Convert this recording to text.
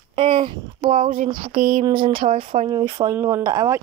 Browsing for games until I finally find one that I like.